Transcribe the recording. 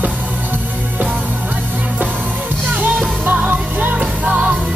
Carry on, carry on.